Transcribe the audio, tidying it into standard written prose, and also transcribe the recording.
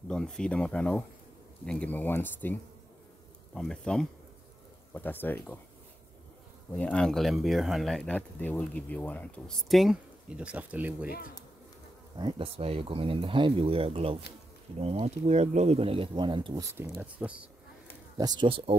Don't feed them up now. Then give me one sting on my thumb. But that's there you go. When you angle them bare hand like that, they will give you one and two sting. You just have to live with it. Alright, that's why you're going in the hive, you wear a glove. If you don't want to wear a glove, you're gonna get one and two sting. That's just how.